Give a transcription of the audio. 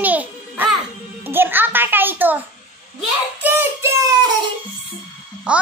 Nih, game apakah itu? Game Tetris.